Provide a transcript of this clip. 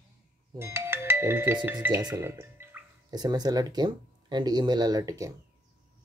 Yeah. MQ6 gas alert. SMS alert came and email alert came.